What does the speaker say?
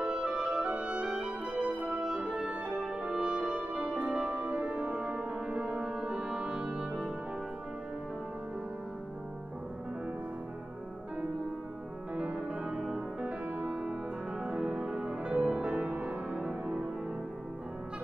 (no speech)